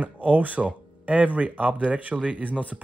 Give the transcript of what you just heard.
Also, every app that actually is not supposed